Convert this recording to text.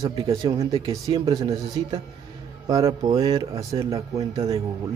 Esa aplicación, gente, que siempre se necesita para poder hacer la cuenta de Google.